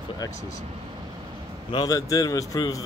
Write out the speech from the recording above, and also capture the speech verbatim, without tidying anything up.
Put X's. And all that did was prove.